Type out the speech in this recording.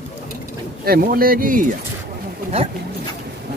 Molè kèya. Hah?